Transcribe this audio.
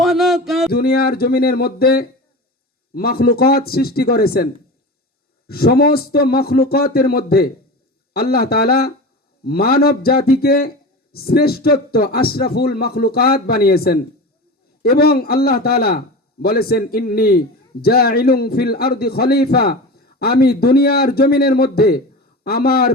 দুনিয়ার জমিনের মধ্যে মাখলুকাত সৃষ্টি করেছেন। সমস্ত মাখলুকাতের মধ্যে আল্লাহ তাআলা মানব জাতিকে শ্রেষ্ঠত্ব আশরাফুল মাখলুকাত বানিয়েছেন। এবং আল্লাহ তাআলা বলেছেন, ইন্নী জাইলুন ফিল আরদি খলিফা, আমি দুনিয়ার জমিনের মধ্যে আমার।